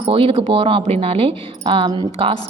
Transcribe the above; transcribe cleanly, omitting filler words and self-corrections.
கோயிலுக்கு போகிறோம் அப்படின்னாலே காசு.